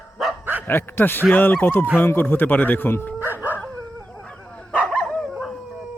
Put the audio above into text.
একটা শিয়াল কত ভয়ঙ্কর হতে পারে দেখুন।